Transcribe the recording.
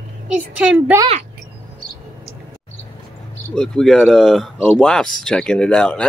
It's came back. Look, we got a wasp checking it out.